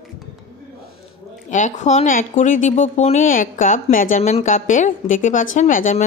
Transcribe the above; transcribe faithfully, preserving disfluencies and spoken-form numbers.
এখন অ্যাড করে দিব পৌনে এক কাপ মেজারমেন্ট কাপের, দেখতে পাচ্ছেন মেজারমেন্ট।